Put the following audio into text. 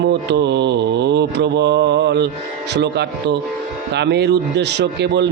মতো প্রবল। শ্লোকার্থ: কামের উদ্দেশ্য কেবল।